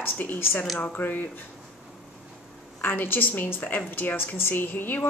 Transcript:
To the eSeminar group, and it just means that everybody else can see who you